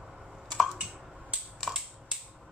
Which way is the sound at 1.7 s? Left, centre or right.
Centre.